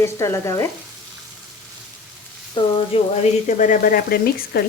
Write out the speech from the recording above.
Test અલગ આવે. તો જો આવી રીતે બરાબર આપણે મિક્સ કરી.